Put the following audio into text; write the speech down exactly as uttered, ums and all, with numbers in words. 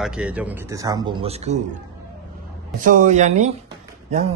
Okey, jom kita sambung bosku. So yang ni, yang